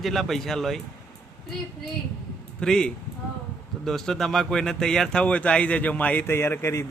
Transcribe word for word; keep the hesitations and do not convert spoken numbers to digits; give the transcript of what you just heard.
કેટલા પૈસા લોય? Free, free. Free. તો દોસ્તો, તમારે કોઈને તૈયાર થવું હોય તો આવી જજો, માહી તૈયાર કરી.